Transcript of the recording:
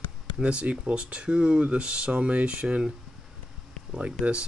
And this equals 2 the summation like this.